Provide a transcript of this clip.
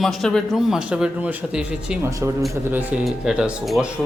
Master bedroom. Master বেডরুমের সাথে এসেছি। মাস্টার বেডরুমের সাথে রয়েছে অ্যাটাচ ওয়াশরুম।